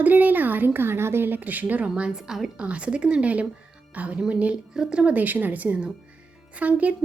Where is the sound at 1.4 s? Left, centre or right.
Right.